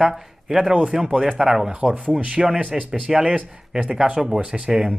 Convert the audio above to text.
Y la traducción podría estar algo mejor. Funciones especiales, en este caso, pues ese